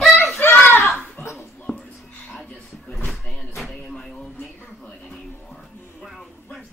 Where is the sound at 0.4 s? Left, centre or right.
Left.